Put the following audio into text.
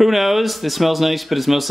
Who knows? This smells nice, but it's mostly